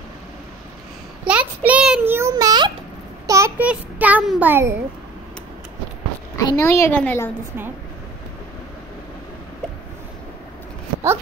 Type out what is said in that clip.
Let's play a new map, Tetris Tumble. I know you're gonna love this map.